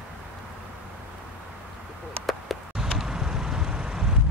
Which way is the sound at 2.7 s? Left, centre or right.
Centre.